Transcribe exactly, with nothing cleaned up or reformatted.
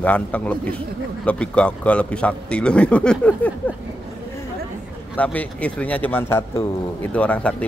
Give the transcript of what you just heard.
Ganteng, lebih lebih gagah, lebih sakti, lebih. Tapi istrinya cuma satu. Itu orang sakti.